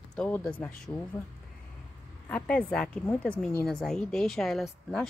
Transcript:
Todas na chuva. Apesar que muitas meninas aí deixam elas na